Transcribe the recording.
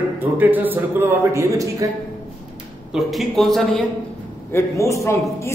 Rotate circular orbit, ये भी ठीक है। तो ठीक कौन सा नहीं है? It moves from